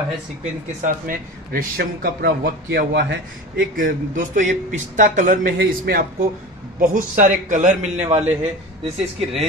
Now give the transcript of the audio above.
है सीक्वेंस के साथ में रेशम का पूरा वर्क किया हुआ है। एक दोस्तों ये पिस्ता कलर में है, इसमें आपको बहुत सारे कलर मिलने वाले हैं। जैसे इसकी रेंज।